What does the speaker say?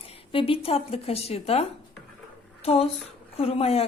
Ve bir tatlı kaşığı da toz kuru maya.